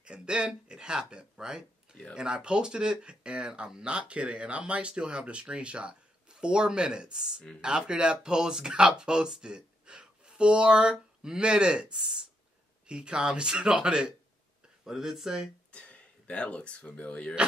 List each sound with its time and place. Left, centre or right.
0.0 s speech: centre
14.9 s speech: centre
15.7 s speech: left